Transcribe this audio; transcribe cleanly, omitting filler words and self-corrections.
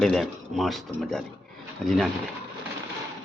દે મસ્ત મજાની. હજી નાખી દે.